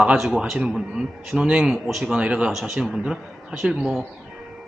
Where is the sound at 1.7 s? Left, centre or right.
Centre.